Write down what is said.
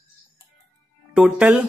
Total.